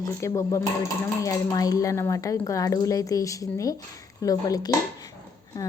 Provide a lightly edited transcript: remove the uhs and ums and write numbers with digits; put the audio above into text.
ముగ్గుకే బొబ్బమ్మ పెట్టినాము. ఇక అది మా ఇల్లు అన్నమాట. ఇంకా అడుగులు అయితే వేసింది లోపలికి.